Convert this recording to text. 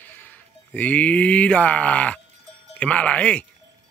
Mira, qué mala, ¿eh?